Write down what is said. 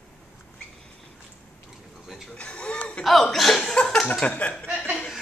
Okay, little intro. Oh, God.